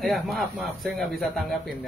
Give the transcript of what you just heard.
Ya, maaf, maaf, saya nggak bisa tanggapin.